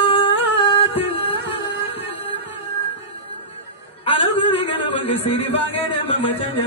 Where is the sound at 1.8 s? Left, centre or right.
Centre.